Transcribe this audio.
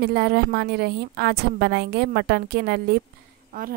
बिस्मिल्लाहिर्रहमानिर्रहीम। आज हम बनाएंगे मटन के नल्ली और।